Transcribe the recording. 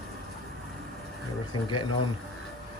Everything getting on.